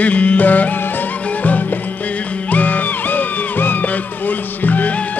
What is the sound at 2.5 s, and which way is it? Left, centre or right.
Music, left.